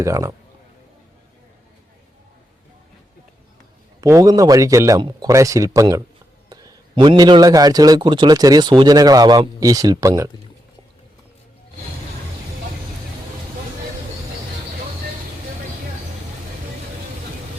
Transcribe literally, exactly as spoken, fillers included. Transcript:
കാണാം. പോകുന്ന വഴിക്കെല്ലാം കുറേ ശില്പങ്ങൾ. മുന്നിലുള്ള കാഴ്ചകളെക്കുറിച്ചുള്ള ചെറിയ സൂചനകളാവാം ഈ ശില്പങ്ങൾ.